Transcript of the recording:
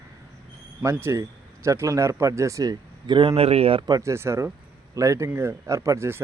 మంచి చెట్లను ఏర్పాటు చేసి గ్రీనరీ ఏర్పాటు చేశారు. లైటింగ్ ఏర్పాటు చేశారు.